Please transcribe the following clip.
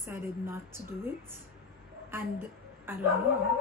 Decided not to do it, and I don't know.